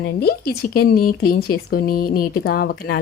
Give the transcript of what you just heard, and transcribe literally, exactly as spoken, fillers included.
అండి. ఈ చికెన్ని క్లీన్ చేసుకొని నీట్గా ఒక నాలుగు.